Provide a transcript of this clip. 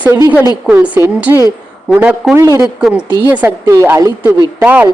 செவிகளுக்குள் சென்று உனக்குள் இருக்கும் தீய சக்தியை அழித்து விட்டால்.